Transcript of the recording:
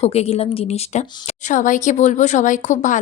ঠকে গেলাম জিনিসটা। সবাইকে বলবো সবাই খুব ভালো।